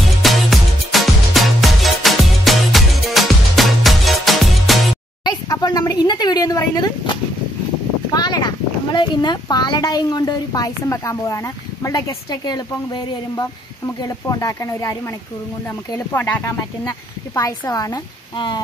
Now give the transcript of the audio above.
അപ്പോൾ നമ്മുടെ ഇന്നത്തെ വീഡിയോ എന്ന് പറയുന്നത് പാലട. നമ്മൾ ഇന്ന് പാലടയും കൊണ്ട് ഒരു പായസം വെക്കാൻ പോവുകയാണ്. നമ്മളുടെ ഗസ്റ്റൊക്കെ എളുപ്പം വേറി വരുമ്പം നമുക്ക് എളുപ്പം ഉണ്ടാക്കാൻ ഒരു അരമണിക്കൂറും കൊണ്ട് നമുക്ക് എളുപ്പം ഉണ്ടാക്കാൻ പറ്റുന്ന ഒരു പായസമാണ്.